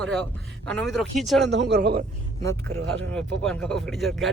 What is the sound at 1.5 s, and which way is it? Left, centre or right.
Speech, right.